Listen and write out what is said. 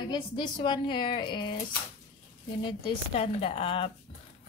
I guess this one here is you need to stand up.